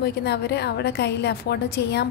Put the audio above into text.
സംഭവിക്കുന്ന അവർ അവരുടെ കയ്യിൽ അഫോർഡ് ചെയ്യാൻ.